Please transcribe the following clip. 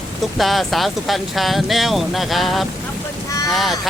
ตุ๊กตาสาวสุพรรณ Channel นะครับ ขอบคุณค่ะ